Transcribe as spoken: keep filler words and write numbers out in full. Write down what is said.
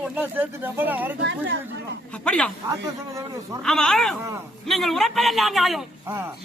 ஒன்னா சேர்த்து நம்மள அரைச்சு பூசி வச்சுக்கலாம். அப்படியா? ஆத்தா சமயம். ஆமா, நீங்கள் உரைப்பதெல்லாம் நியாயம். ஆ.